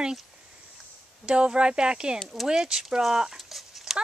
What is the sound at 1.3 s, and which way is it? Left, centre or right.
Speech, centre.